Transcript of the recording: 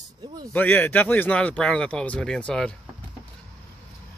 It was. But yeah, it definitely is not as brown as I thought it was going to be inside.